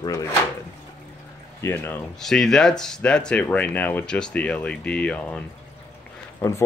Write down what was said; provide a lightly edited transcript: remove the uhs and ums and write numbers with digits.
Really good. You know, see, that's it right now with just the LED on.